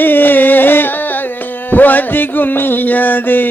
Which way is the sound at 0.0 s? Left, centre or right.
Left.